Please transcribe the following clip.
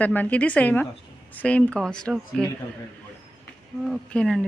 Sir మనకి ఇది సేమా? Same cost. Okay, ఓకేనండి.